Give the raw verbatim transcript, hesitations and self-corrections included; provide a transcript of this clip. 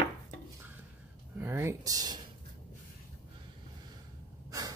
All right.